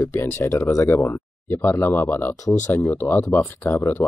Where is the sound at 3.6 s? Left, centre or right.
Left.